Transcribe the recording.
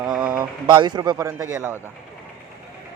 22 रुपयेपर्यंत गेला होता.